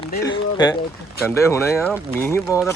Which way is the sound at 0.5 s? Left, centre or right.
Centre.